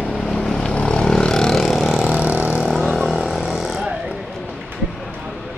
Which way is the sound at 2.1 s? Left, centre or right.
Right.